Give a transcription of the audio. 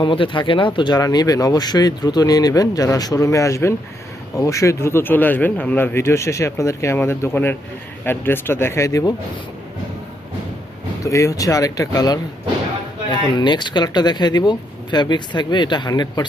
মধ্যে থাকে না। তো যারা নেবেন অবশ্যই দ্রুত নিয়ে নেবেন, যারা শোরুমে আসবেন অবশ্যই দ্রুত চলে আসবেন। আমরা ভিডিও শেষে আপনাদেরকে আমাদের দোকানের অ্যাড্রেসটা দেখাই দিব। তো এই হচ্ছে আরেকটা কালার। এখন নেক্সট কালারটা দেখাই দিব। ফ্যাব্রিক্স থাকবে এটা 100%